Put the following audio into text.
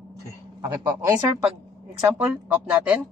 Okay. Okay po. Ngayon sir, pag example, off natin.